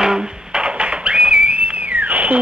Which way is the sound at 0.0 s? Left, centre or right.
Centre.